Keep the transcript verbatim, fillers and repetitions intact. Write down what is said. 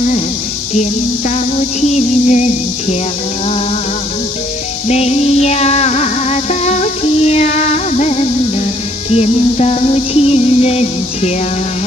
见到亲人瞧，没呀到家门见到亲人瞧。